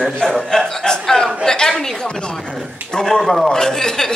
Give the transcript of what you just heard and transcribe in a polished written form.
The ebony coming on. Don't worry about all that.